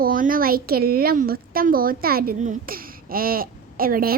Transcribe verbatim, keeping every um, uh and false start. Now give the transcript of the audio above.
പോകുന്ന വഴിക്കെല്ലാം മൊത്തം പോത്തായിരുന്നു. എവിടെ?